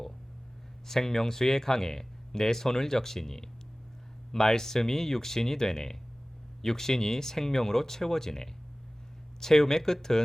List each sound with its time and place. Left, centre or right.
0.9 s speech: centre